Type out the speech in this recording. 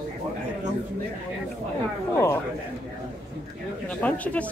Very cool. And a bunch of